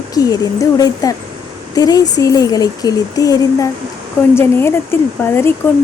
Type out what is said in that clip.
தூக்கி எறிந்து உடைத்தான். திரை சீலைகளை கிழித்து எறிந்தான். கொஞ்ச நேரத்தில் பதறிக்கொண்டு.